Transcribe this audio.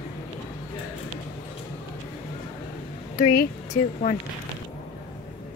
3, 2, 1.